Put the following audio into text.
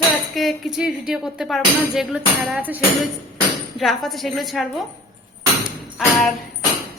আজকে কিছুই ভিডিও করতে পারবো না, যেগুলো ছাড়া আছে সেগুলো, ড্রাফট আছে সেগুলো ছাড়বো। আর